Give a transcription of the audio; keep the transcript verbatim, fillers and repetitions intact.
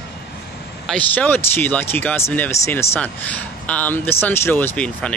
I show it to you like you guys have never seen a sun. Um, the sun should always be in front of